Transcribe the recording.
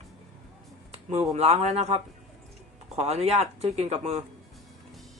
มือผมล้างแล้วนะครับ ขออนุญาตที่กินกับมือ